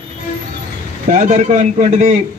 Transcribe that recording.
పేదరికం అనేటువంటిది.